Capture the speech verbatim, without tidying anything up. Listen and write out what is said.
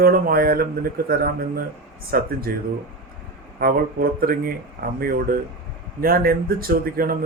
ആയാലും നിനക്ക് തരാമെന്ന് സത്യം ചെയ്തു. അവൾ പുറത്തിറങ്ങി അമ്മയോട്, ഞാൻ എന്ത് ചോദിക്കണം?